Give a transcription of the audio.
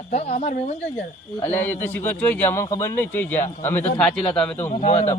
અમાર મહેમાન જોઈ ગયા. અલ્યા, એ તો શીખર ચોઈ ગયા, મને ખબર નહીં ચોઈ ગયા. અમે તો થાચેલા હતા, અમે તો ઊંઘમાં હતા.